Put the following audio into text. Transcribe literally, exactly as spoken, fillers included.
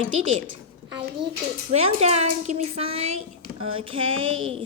Did it. I did it. Well done. Give me five. Okay.